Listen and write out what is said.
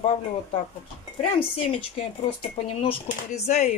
Добавлю вот так вот. Прям семечками просто понемножку нарезаю.